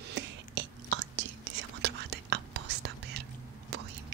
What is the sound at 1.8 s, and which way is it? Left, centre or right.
Whispering, right.